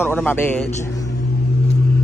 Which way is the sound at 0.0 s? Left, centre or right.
Centre.